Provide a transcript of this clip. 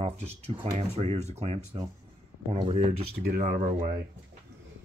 Off just two clamps. Right here's the clamp still. One over here just to get it out of our way.